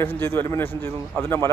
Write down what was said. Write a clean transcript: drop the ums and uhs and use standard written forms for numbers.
ചെയ്തു, എലിമിനേഷൻ ചെയ്തു. അതിന്റെ.